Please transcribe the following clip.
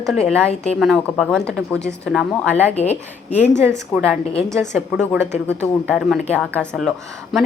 ఎలా అయితే మనం ఒక భగవంతుడిని పూజిస్తున్నామో అలాగే ఏంజల్స్ కూడా అండి. ఏంజల్స్ ఎప్పుడూ కూడా తిరుగుతూ ఉంటారు మనకి ఆకాశంలో.